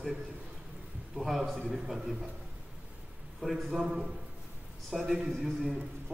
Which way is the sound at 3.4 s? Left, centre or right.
Centre.